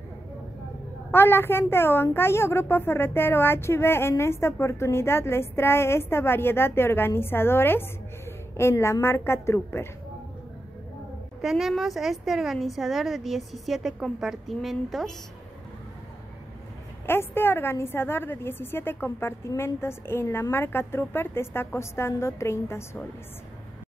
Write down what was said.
Hola gente de Huancayo, Grupo Ferretero HB en esta oportunidad les trae esta variedad de organizadores en la marca Truper. Tenemos este organizador de 17 compartimentos. Este organizador de 17 compartimentos en la marca Truper te está costando 30 soles.